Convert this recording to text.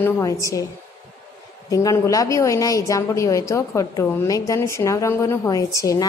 હોય છે. રીંગણ ગુલાબી હોય? નહીં. જાંબુડી હોય તો ખોટું. મેઘધનુષ નવ રંગોનું હોય છે. ના.